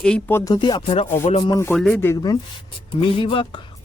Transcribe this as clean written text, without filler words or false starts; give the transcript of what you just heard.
এই পদ্ধতি আপনারা অবলম্বন করলেই দেখবেন মিলিবাগ।